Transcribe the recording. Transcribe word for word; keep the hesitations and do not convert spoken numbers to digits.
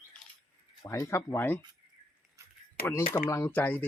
ไหวครับไหว วันนี้กำลังใจดี